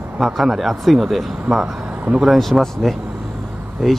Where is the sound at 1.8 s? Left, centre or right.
Right.